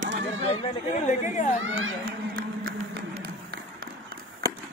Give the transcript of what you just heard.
लेके गया।